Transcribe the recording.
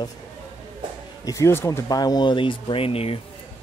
If you was going to buy one of these brand new,